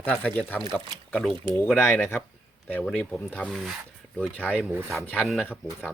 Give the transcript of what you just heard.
ถ้าใครจะทำกับกระดูกหมูก็ได้นะครับ แต่วันนี้ผมทำโดยใช้หมูสามชั้นนะครับ หมูสาม